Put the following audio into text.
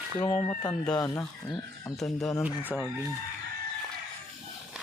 Pero mga matanda na. Ang tanda na ng saging.